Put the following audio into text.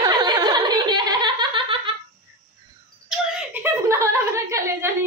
कलेजा नहीं है। इतना बड़ा मेरा कलेजा नहीं।